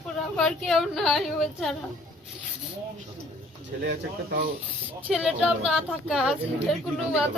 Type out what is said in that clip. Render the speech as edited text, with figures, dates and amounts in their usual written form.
আমার কেউ নাই ও ছাড়া। ছেলে আছে একটা, তাও ছেলেটাও না থাকা, ছেলের কোনো মাথা।